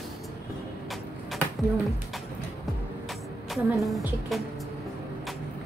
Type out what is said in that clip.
Yung laman ng chicken.